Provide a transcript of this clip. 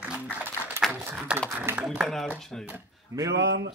Prosím tě, nebuď tak náročnej. Milan.